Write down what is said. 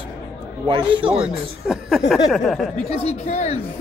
White Why are you doing this? Because he cares.